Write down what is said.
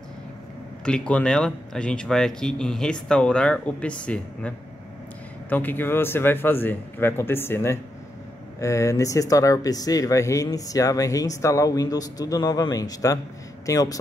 Clicou nela, a gente vai aqui em restaurar o PC, né? Então o que que você vai fazer? O que vai acontecer, né? Nesse restaurar o PC, ele vai reiniciar, vai reinstalar o Windows tudo novamente, tá? Tem a opção